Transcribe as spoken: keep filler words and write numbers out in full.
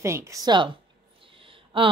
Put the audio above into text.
Think. So,